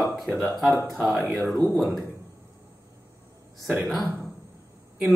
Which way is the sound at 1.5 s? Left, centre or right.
Right.